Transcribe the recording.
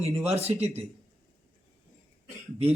ইউনিভার্সিটিতে।